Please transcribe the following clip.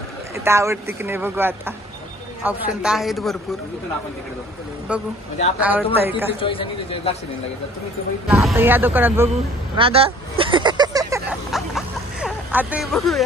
इथं आवडते की नाही बघू आता. ऑप्शन तर आहेत भरपूर. इथून आपण तिकडे जाऊ. बघू म्हणजे आपल्याला आवडतंय का? चॉईस आणि लक्ष द्यायला लागेल तुम्ही ते बघितलं. आता या दुकानात बघू राधा, आता बघूया.